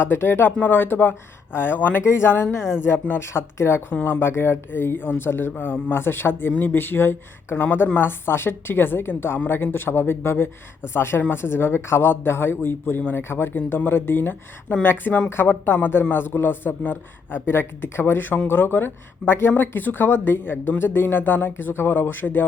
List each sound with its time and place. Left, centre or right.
0.0 s speech: left